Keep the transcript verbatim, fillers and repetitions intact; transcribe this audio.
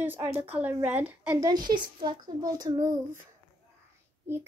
Are the color red, and then she's flexible to move. You